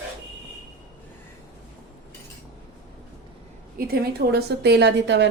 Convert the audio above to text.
इथे मी थोडंसं तेल आधी तव्याला.